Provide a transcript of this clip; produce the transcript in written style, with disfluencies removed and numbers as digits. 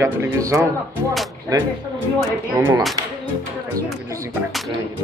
A televisão, né? Vamos lá. Fazer um videozinho bacana.